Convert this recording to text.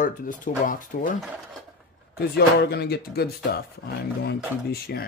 To this toolbox tour, because y'all are going to get the good stuff I'm going to be sharing.